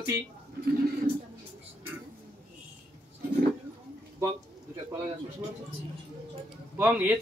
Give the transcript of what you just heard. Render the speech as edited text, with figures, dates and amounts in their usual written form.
বং দুটা কলা গাছ বং।